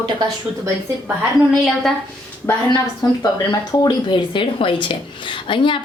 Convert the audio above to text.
ટકા શુદ્ધ બનશે. બહારનું નહીં લાવતા, બહારના સૂંઠ પાવડરમાં થોડી ભેળસેળ હોય છે. અહીંયા.